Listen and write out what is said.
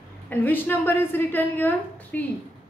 And which number is written here? 3.